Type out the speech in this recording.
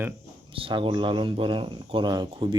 ছাগল লালন পালন করা খুবই।